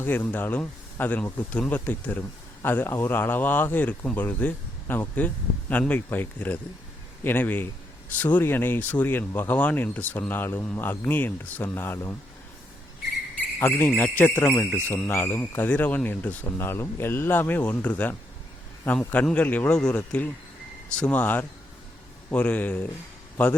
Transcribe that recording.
இருந்தாலும் அது நமக்கு துன்பத்தை தரும். அது ஒரு அளவாக இருக்கும் பொழுது நமக்கு நன்மை பயக்கிறது. எனவே சூரியனை சூரியன் பகவான் என்று சொன்னாலும், அக்னி என்று சொன்னாலும், அக்னி நட்சத்திரம் என்று சொன்னாலும், கதிரவன் என்று சொன்னாலும் எல்லாமே ஒன்றுதான். நம் கண்கள் எவ்வளவு தூரத்தில், சுமார் ஒரு